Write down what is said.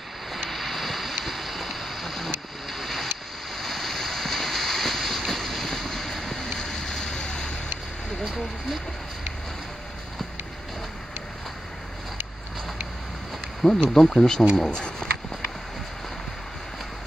Ну, этот дом, конечно, новый.